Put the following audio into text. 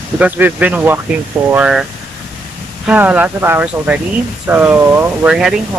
Because we've been walking for lots of hours already. So we're heading home.